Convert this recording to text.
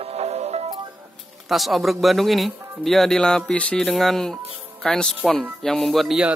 Tas obrok Bandung ini dia dilapisi dengan kain spon yang membuat dia